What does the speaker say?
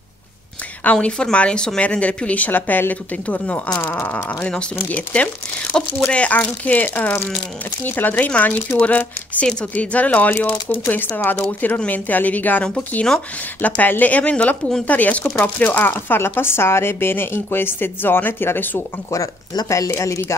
A uniformare, insomma, e a rendere più liscia la pelle tutta intorno alle nostre unghiette. Oppure anche finita la dry manicure, senza utilizzare l'olio, con questa vado ulteriormente a levigare un pochino la pelle e avendo la punta riesco proprio a farla passare bene in queste zone, tirare su ancora la pelle e a levigare.